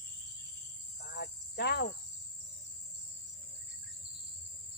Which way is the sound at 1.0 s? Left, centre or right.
Left.